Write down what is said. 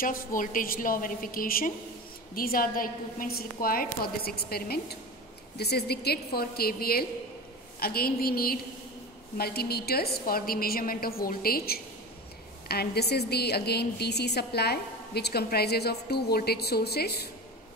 Kirchhoff's voltage law verification. These are the equipments required for this experiment. This is the kit for KVL. Again we need multimeters for the measurement of voltage, and this is the again DC supply, which comprises of two voltage sources.